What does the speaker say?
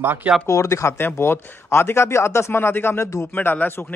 बाकी आपको और दिखाते हैं बहुत। आधे का भी आधा सामान आधे का हमने धूप में डाला है सूखने।